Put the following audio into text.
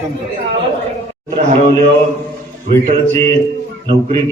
हरवल्यावर वेटरची नोकरी.